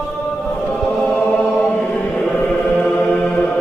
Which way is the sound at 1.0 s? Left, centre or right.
Left.